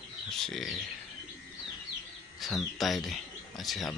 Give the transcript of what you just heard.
Masih santai nih, masih santai.